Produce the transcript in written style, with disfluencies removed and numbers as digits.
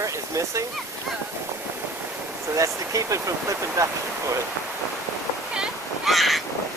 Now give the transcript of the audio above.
Is missing. So that's to keep it from flipping back and forth. Okay.